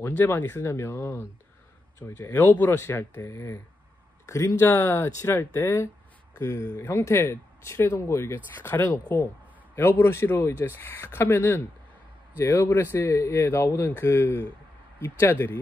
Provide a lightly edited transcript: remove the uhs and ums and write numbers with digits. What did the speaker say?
언제 많이 쓰냐면 저 이제 에어브러쉬 할 때 그림자 칠할 때 그 형태 칠해둔 거 이렇게 싹 가려놓고 에어브러쉬로 이제 싹 하면은 이제 에어브러쉬에 나오는 그 입자들이.